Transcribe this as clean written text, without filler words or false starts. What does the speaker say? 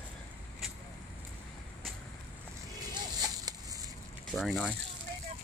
Very nice.